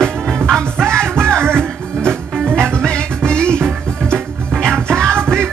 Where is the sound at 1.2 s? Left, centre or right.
Right.